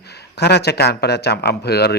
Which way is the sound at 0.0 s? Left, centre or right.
Left.